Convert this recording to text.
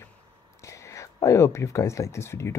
I hope you guys like this video.